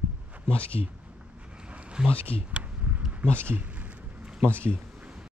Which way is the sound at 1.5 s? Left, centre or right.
Centre.